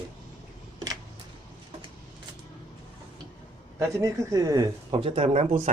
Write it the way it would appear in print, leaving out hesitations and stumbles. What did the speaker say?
และที่นี่ก็คือผมจะเติมน้ำปูนใส